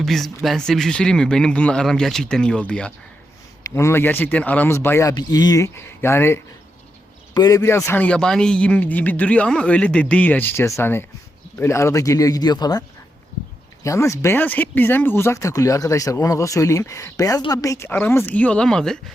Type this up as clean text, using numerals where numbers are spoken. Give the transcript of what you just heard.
Ben size bir şey söyleyeyim mi? Benim bununla aram gerçekten iyi oldu ya. Onunla gerçekten aramız bayağı bir iyi. Yani böyle biraz hani yabani gibi duruyor ama öyle de değil açıkçası hani. Böyle arada geliyor gidiyor falan. Yalnız beyaz hep bizden bir uzak takılıyor arkadaşlar. Ona da söyleyeyim. Beyazla pek aramız iyi olamadı.